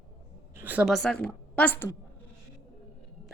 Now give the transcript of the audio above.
Susa basak mı? Bastım.